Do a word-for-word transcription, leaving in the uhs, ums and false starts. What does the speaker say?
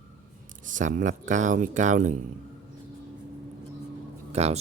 สำหรับ เก้า มี เก้า หนึ่ง เก้า